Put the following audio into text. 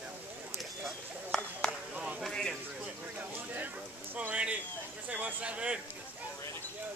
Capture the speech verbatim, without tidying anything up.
Come on, Randy. We're say one seven.